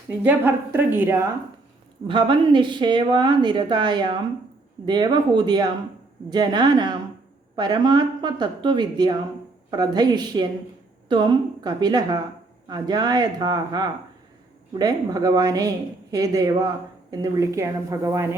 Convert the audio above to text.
നിജഭർത്തൃഗിരാ ഭവന്നിഷേവാനിരതായാം ദേവഹൂതിയാം ജനാനാം പരമാത്മതത്വവിദ്യാം പ്രഥയിഷ്യൻ ത്വം കപിലഃ അജായധാഹ. ഇവിടെ ഭഗവാനെ, ഹേ ദേവ എന്ന് വിളിക്കുകയാണ്. ഭഗവാനെ.